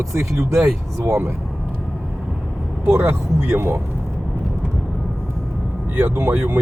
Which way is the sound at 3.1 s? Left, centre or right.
Right.